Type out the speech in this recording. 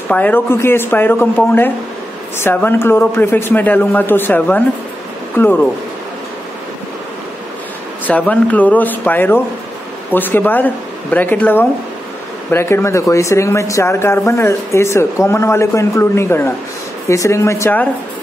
स्पायरो, क्योंकि ये स्पायरो कंपाउंड है, 7 क्लोरो प्रीफिक्स में डालूंगा तो 7 क्लोरो, 7 क्लोरो स्पायरो। उसके बाद ब्रैकेट लगाऊं, ब्रैकेट में देखो इस रिंग में 4 कार्बन, इस कॉमन वाले को इंक्लूड नहीं करना, इस रिंग में 4,